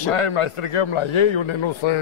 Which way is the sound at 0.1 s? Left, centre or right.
Left.